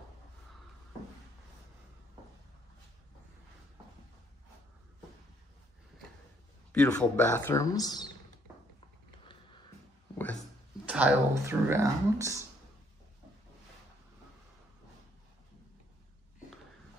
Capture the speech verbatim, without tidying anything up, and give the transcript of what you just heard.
Beautiful bathrooms with tile throughout.